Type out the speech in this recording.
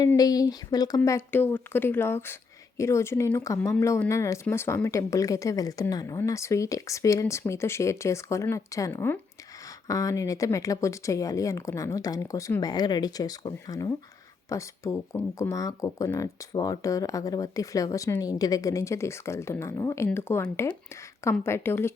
అండి, welcome back to Vutkuri vlogs. ఈరోజు నేను ఖమ్మంలో ఉన్న నరసింహస్వామి టెంపుల్కి అయితే వెళ్తున్నాను. నా స్వీట్ ఎక్స్పీరియన్స్ మీతో షేర్ చేసుకోవాలని వచ్చాను. నేనైతే మెట్ల పూజ చేయాలి అనుకున్నాను. దానికోసం బ్యాగ్ రెడీ చేసుకుంటున్నాను. పసుపు, కుంకుమ, కోకోనట్స్, వాటర్, అగరబత్తి, ఫ్లవర్స్ నేను ఇంటి దగ్గర నుంచే తీసుకెళ్తున్నాను. ఎందుకు అంటే కంపారిటివ్లీ.